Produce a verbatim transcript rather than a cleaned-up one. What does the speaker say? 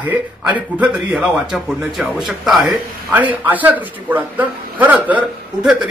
आहे आणि कुठेतरी याला वाचा फोडण्याची आवश्यकता आहे. आणि अशा दृष्टिकोनातनं खरं तर कुठेतरी.